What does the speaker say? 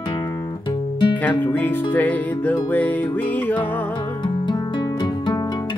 Can't we stay the way we are?